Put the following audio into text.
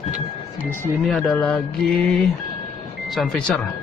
Di sini ada lagi Sunfisher.